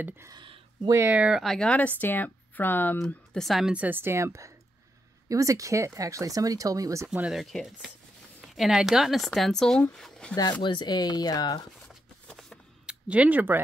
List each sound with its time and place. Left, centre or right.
1.0 s speech: centre
1.3 s speech: centre
1.7 s a woman's voice: centre
3.3 s speech: centre
3.7 s a woman's voice: right
7.1 s speech: centre
10.3 s speech: left
12.8 s speech: centre